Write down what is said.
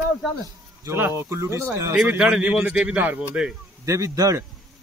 जो कुल्लू डिस्ट्रिक्ट। देवी धड़ नहीं बोलते, देवी धार बोलते। देवी धड़।